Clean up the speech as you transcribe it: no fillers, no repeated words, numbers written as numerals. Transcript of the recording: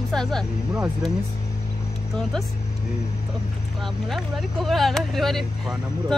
Musaza. Muraziranye se? Tonto se? Tonto twamurabura, ariko buriya bari Twanamurabura.